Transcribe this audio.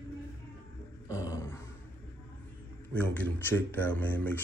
We gonna get him checked out, man. Make